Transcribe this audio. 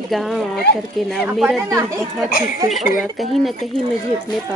गांव आकर के ना मेरा दिल बहुत ही खुश हुआ। कहीं ना कहीं मुझे अपने।